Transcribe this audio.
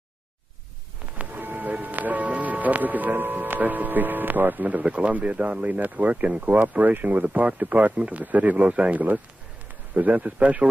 Good evening, ladies and gentlemen. The Public Events and Special Features Department of the Columbia Don Lee Network, in cooperation with the Park Department of the City of Los Angeles, presents a special